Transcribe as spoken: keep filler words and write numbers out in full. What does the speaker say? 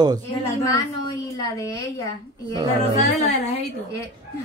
Es mi mano y la de ella. Y ella la rosada es la de la Heidi. Eh.